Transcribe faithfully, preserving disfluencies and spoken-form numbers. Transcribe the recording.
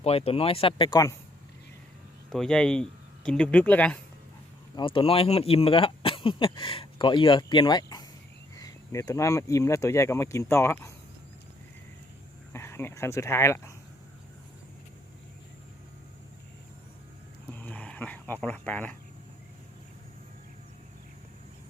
ปล่อยตัวน้อยสัตว์ไปก่อน ตัวใหญ่กินดึกๆแล้วกัน เอาตัวน้อยให้มันอิ่มไปก็ครับ เกาะเหยื่อเปลี่ยนไว้ เดี๋ยวตัวน้อยมันอิ่มแล้วตัวใหญ่ก็มากินต่อครับ อ่ะเนี่ยคันสุดท้ายละ อ่ะออกกำลังปลานะ